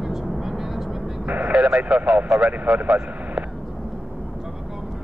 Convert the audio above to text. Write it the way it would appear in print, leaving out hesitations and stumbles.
KLM 85 Alpha, ready for departure.